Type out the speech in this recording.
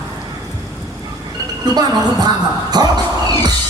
อยู่บ้านของคุณพามครับ ฮะ